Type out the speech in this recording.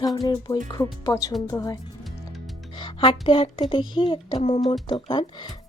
ধরনের বই খুব পছন্দ হয়। হাঁটতে হাঁটতে দেখি একটা মোমোর দোকান।